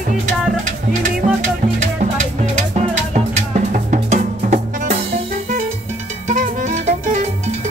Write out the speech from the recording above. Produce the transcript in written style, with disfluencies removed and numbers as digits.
Guitarra y mi motocicleta y me voy para la playa.